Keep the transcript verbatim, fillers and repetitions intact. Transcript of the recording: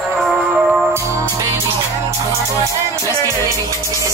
Baby, let's get litty.